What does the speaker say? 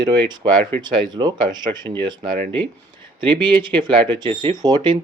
08 square feet సైజులో construction చేస్తున్నారండి. 3 BHK flat వచ్చేసి 14.